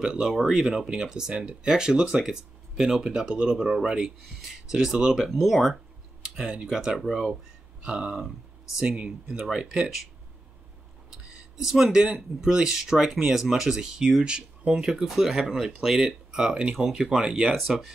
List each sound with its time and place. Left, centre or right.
0.0 s speech: centre
6.3 s speech: centre
7.0 s speech: centre
7.8 s speech: right
9.5 s speech: centre
11.5 s speech: centre